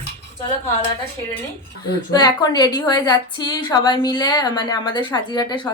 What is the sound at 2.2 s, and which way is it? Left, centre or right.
A woman's voice, centre.